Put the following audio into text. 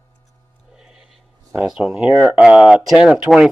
Last one here. 10 of 25.